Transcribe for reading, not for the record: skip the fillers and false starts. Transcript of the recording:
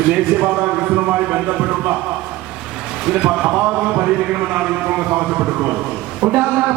ദേശീയപാത വികസനവുമായി ബന്ധപ്പെട്ടുള്ള ഇതിന്റെ അപാകതകൾ പരിഹരിക്കണമെന്നാണ് യൂത്ത് കോൺഗ്രസ് ആവശ്യപ്പെട്ടിട്ടുള്ളത്. ഉണ്ടാകുന്ന.